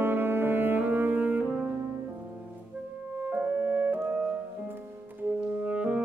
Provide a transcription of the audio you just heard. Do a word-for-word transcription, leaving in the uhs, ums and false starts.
(no speech)